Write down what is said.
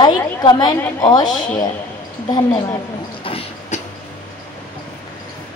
Like, comment और share. धन्यवाद।